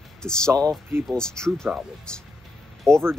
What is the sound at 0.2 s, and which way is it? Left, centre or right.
Speech, centre.